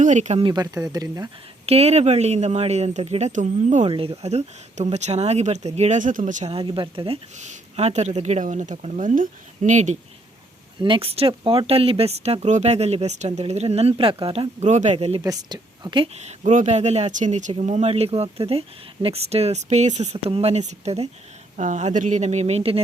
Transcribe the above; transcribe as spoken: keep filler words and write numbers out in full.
ಇಳುವರಿ ಕಮ್ಮಿ ಬರ್ತದೆ. ಅದರಿಂದ ಕೇರೆ ಬಳ್ಳಿಯಿಂದ ಮಾಡಿದಂಥ ಗಿಡ ತುಂಬ ಒಳ್ಳೆಯದು. ಅದು ತುಂಬ ಚೆನ್ನಾಗಿ ಬರ್ತದೆ, ಗಿಡ ಸಹ ತುಂಬ ಚೆನ್ನಾಗಿ ಬರ್ತದೆ. ಆ ಥರದ ಗಿಡವನ್ನು ತಗೊಂಡು ಬಂದು ನೆಡಿ. ನೆಕ್ಸ್ಟ್ ಪಾಟಲ್ಲಿ ಬೆಸ್ಟಾ, ಗ್ರೋ ಬ್ಯಾಗಲ್ಲಿ ಬೆಸ್ಟ್ ಅಂತ ಹೇಳಿದರೆ, ನನ್ನ ಪ್ರಕಾರ ಗ್ರೋ ಬ್ಯಾಗಲ್ಲಿ best. Okay, grow ಬ್ಯಾಗಲ್ಲಿ ಆಚೆಯಿಂದ ಈಚೆಗೆ ಮೂವ್ ಮಾಡಲಿಕ್ಕೂ ಆಗ್ತದೆ. ನೆಕ್ಸ್ಟ್ ಸ್ಪೇಸ್ ಸಹ ತುಂಬಾ ಸಿಗ್ತದೆ. ಅದರಲ್ಲಿ ನಮಗೆ ಮೇಂಟೆನೆನ್ಸ್.